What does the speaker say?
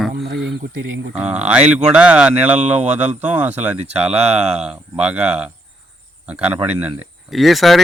అందరూ ఏం కొట్టారు, ఏం కొట్టారు. ఆయిల్ కూడా నీళ్ళల్లో వదలటం అసలు అది చాలా బాగా కనపడిందండి. ఈసారి.